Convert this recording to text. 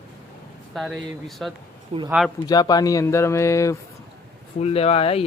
તારે વિશદ ફુલહાર પૂજાપાની અંદર અમે ફૂલ લેવા આવ્યા.